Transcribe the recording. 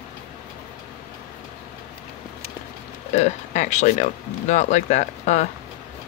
Actually, no, not like that.